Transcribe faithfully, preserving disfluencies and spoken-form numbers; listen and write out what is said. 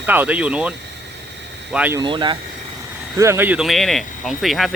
เก่าจะอยู่นู้น วายอยู่นู้นนะ เครื่องก็อยู่ตรงนี้นี่ของ สี่ห้าสี่